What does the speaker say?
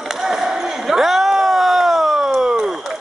Yo!